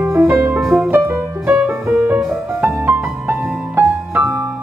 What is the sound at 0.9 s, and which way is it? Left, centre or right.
Music, right.